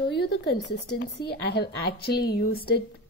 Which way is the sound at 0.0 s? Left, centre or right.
Left.